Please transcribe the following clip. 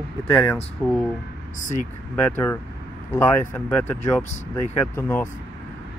Italians who seek better life and better jobs, they head to north.